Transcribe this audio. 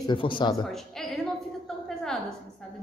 Reforçada. Mais forte. É, ele não fica tão pesado assim, sabe?